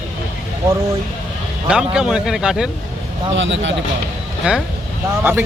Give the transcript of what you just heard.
বড়ই। দাম কেমন এখানে কাঠের? হ্যাঁ, আপনি।